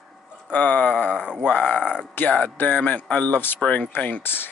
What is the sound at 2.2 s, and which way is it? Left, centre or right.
Speech, left.